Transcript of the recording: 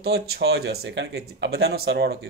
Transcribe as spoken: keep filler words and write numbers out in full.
તો છ જ હશે, કારણ કે આ બધાનો સરવાળો કીધો.